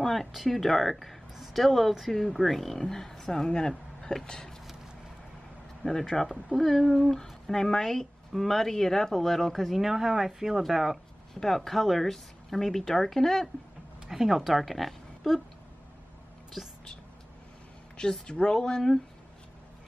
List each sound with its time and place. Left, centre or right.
0.0 s speech: centre
5.8 s speech: left
6.3 s speech: centre
11.3 s speech: centre
14.0 s speech: centre
17.9 s speech: centre